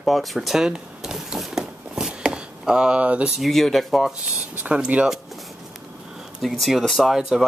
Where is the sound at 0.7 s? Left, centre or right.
Centre.